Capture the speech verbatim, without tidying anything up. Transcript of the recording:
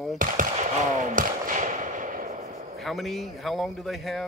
Um, how many, how long do they have?